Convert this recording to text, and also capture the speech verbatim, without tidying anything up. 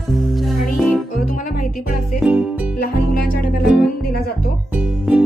आणि तुम्हाला माहिती पण असेल, लहान मुलांच्या डब्याला पण दिला जातो.